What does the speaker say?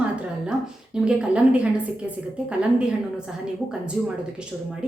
ಮಾತ್ರ ಅಲ್ಲ, ನಿಮಗೆ ಕಲ್ಲಂಗಡಿ ಹಣ್ಣು ಸಿಕ್ಕೇ ಸಿಗುತ್ತೆ. ಕಲ್ಲಂಗಡಿ ಹಣ್ಣನ್ನು ಸಹ ನೀವು ಕನ್ಸ್ಯೂಮ್ ಮಾಡೋದಕ್ಕೆ ಶುರು ಮಾಡಿ.